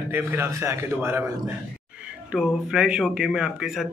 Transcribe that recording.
फिर आपसे आके दोबारा मिलते हैं। तो फ्रेश होके मैं आपके साथ।